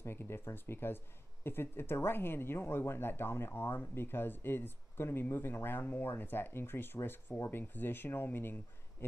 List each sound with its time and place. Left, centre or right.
0.0 s speech: left